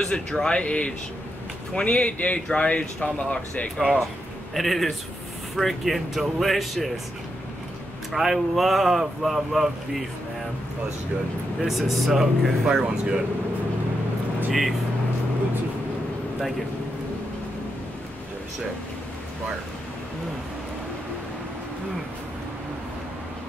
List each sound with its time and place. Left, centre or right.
0.0 s speech: centre
4.6 s speech: centre
8.1 s speech: centre
11.6 s speech: centre
14.5 s speech: centre